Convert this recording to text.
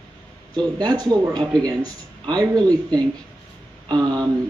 So that's what we're up against. I really think.